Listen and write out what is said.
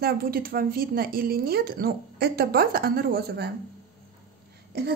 Знаю, будет вам видно или нет, но эта база, она розовая. Она